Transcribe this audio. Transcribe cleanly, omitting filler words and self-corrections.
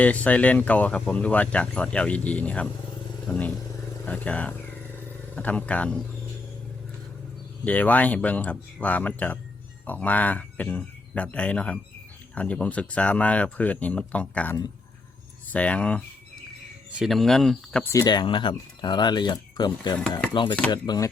ใส่เลนส์เก่าครับผมหรือว่าจากหลอด LED นี่ครับตัวนี้เราจะ มาทำการ DIY ให้เบิ่งครับ ว่ามันจะออกมาเป็นแบบใดเนาะครับตามที่ผมศึกษามากับพืชนี่มันต้องการ แสง สีน้ำเงินกับสีแดงนะครับถ้ารายละเอียดเพิ่มเติมก็ลองไป search เบิ่งใน